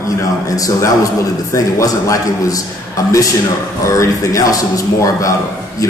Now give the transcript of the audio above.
And so that was really the thing. It wasn't like it was a mission or anything else. It was more about,